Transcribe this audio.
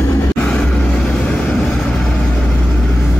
(no speech)